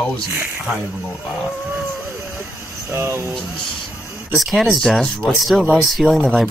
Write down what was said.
Cozy. I ain't even gonna lie. So this cat is deaf, but still loves feeling the vibration.